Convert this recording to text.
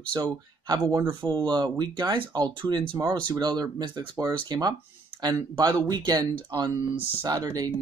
So have a wonderful week, guys. I'll tune in tomorrow to see what other Mythic spoilers came up. And by the weekend on Saturday